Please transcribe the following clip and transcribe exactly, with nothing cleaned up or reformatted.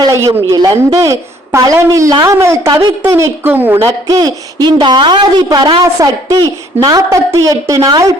இழந்து பலனில்லாமல் தவித்து நிற்கும் உனக்கு இந்த ஆதி பராசக்தி நாற்பத்தி எட்டு நாள்.